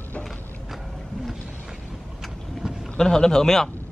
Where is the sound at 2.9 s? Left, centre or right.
Centre.